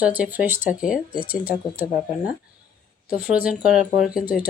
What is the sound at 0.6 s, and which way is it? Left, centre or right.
Speech, left.